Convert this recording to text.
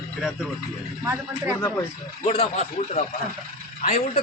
73 वर्ष. माझं पण 73 वर्ष. गोड दाखवा, असं उलट दाखवा. आई उलट.